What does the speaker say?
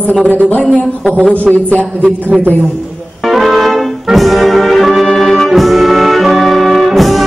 Самоврядування оголошується відкритою.